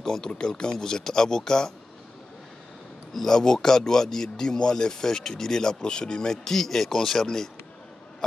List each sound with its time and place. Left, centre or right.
0.0 s a man's voice: centre
3.1 s a man's voice: centre